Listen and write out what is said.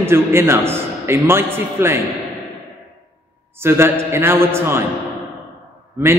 Kindle in us a mighty flame, so that in our time many